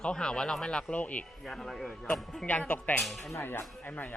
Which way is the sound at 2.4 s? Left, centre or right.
Centre.